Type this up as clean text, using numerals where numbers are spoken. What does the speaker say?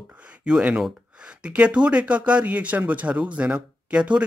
ཡུ་ཨེ་ནོཌ། ཏེ་ཀེ་ཐོཌ་ཀ་ཀ་རི་ཨེག་ཤན་བོ་ཆ་རུག་ཟེར་ན་ཀེ་ཐོཌ་